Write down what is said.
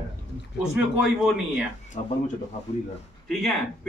उसमें कोई वो नहीं है, ठीक है।